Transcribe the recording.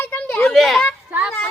બોલે.